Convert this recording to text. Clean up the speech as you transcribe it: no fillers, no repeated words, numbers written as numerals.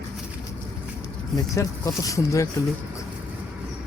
দেখছেন কত সুন্দর একটা লুক।